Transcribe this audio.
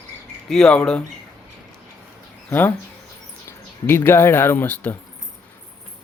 કયું આવડે? હા, ગીત ગા હેડ, હારું મસ્ત.